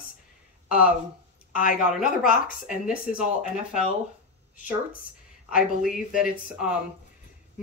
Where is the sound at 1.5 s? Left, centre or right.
Left.